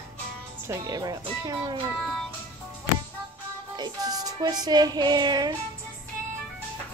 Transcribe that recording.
So I get right on the camera. I just twist it here.